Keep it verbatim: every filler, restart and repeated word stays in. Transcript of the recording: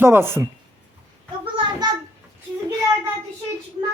Da bassın. Kapılardan, çizgilerden dışarı çıkmak.